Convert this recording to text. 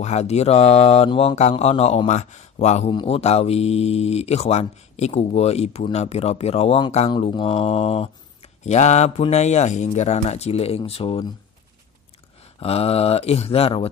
Hadiron wong kang ana omah, wahum utawi ikhwan iku ibuna pira-pira wong kang lunga. Ya bunaya hingga anak cilik ingsun, ihdzar.